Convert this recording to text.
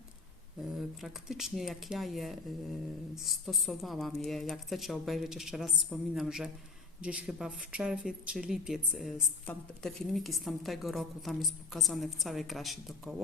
Praktycznie jak ja je stosowałam je, jak chcecie obejrzeć, jeszcze raz wspominam, że gdzieś chyba w czerwiec czy lipiec, te filmiki z tamtego roku, tam jest pokazane w całej krasie dokoła.